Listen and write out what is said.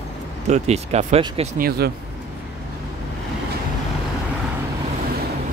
Тут есть кафешка снизу.